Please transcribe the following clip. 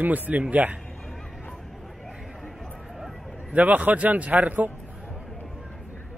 مسلم كاع. دابا خوتي نتحركوا.